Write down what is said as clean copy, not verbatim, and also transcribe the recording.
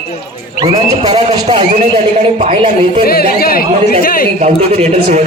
गुणांची पराकाष्ठा अजूनही त्या ठिकाणी पाहायला मिळते मैदानाच्या आतमध्ये त्या ठिकाणी गावदेवी रेडर्स.